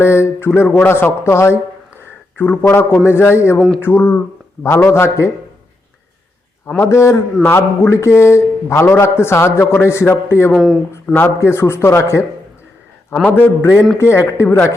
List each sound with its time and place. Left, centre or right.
0.0 s a man's voice: left
2.4 s a man's voice: centre
2.6 s a man's voice: left
6.7 s a man's voice: left
10.5 s speech: centre
11.0 s speech: centre
11.3 s a man's voice: left
13.2 s a man's voice: left